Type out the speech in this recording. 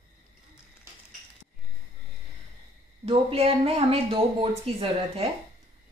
दो प्लेयर में हमें दो बोर्ड्स की ज़रूरत है।